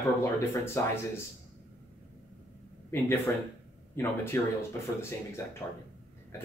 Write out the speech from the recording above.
Hyperbola are different sizes in different, you know, materials, but for the same exact target.